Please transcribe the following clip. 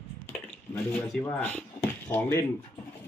มาดูกันซิว่าของเล่น